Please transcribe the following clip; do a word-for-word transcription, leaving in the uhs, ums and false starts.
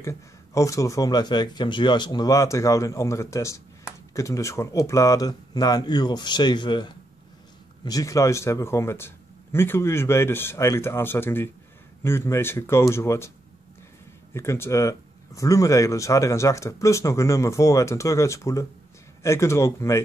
Hoofdtelefoon blijft werken. Ik heb hem zojuist onder water gehouden in een andere test. Je kunt hem dus gewoon opladen na een uur of zeven muziek geluisterd hebben. Gewoon met micro U S B, dus eigenlijk de aansluiting die nu het meest gekozen wordt. Je kunt uh, volume regelen, dus harder en zachter, plus nog een nummer vooruit en terug uitspoelen. En je kunt er ook mee.